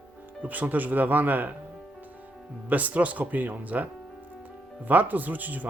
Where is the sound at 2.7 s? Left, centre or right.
Right.